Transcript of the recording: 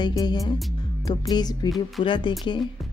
गई है, तो प्लीज़ वीडियो पूरा देखें।